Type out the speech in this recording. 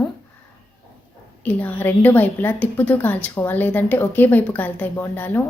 ఇలా రెండు వైపులా తిప్పుతూ కాల్చుకోవాలి, లేదంటే ఒకే వైపు కాలుతాయి బోండాలు.